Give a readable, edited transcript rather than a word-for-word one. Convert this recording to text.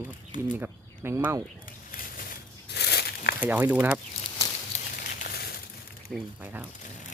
ครับบินกับแมงเม่า เขย่าให้ดูนะครับ นู่นไปแล้วไปแล้ว